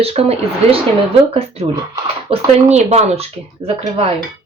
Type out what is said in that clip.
Шишками і з вишнями в кастрюлі. Остальні баночки закриваю.